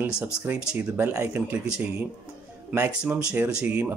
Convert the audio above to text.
Subscribe ചെയ്ത് bell icon click ചെയ്യുകയും maximum share ചെയ്യുകയും.